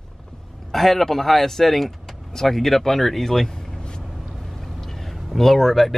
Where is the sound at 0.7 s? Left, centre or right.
Centre.